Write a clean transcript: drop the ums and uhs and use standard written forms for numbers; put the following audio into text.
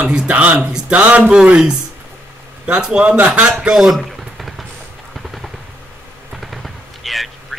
He's done. He's done, boys. That's why I'm the hat god. Yeah, it's pretty.